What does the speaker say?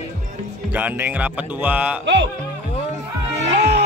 Gandeng rapat dua.